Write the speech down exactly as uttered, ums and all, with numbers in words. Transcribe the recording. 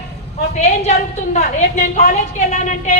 Of ఏం జరుగుతుందా, రేపు నేను కాలేజ్కి వెళ్ళానంటే.